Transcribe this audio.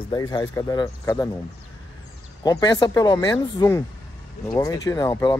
R$ 10 cada número. Compensa pelo menos um. Não vou mentir não, pelo